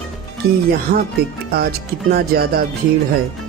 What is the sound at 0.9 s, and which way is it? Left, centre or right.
Speech, right.